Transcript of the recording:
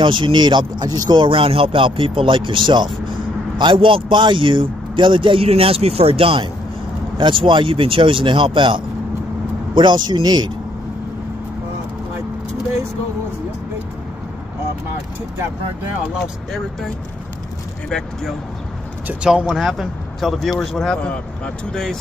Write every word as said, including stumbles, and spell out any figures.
Else you need? I, I just go around and help out people like yourself. I walked by you the other day. You didn't ask me for a dime. That's why you've been chosen to help out. What else you need? Uh, like two days ago, was it yesterday? Uh, my tent got burnt down. I lost everything and back together. T- tell them what happened. Tell the viewers what happened. Uh, about two days.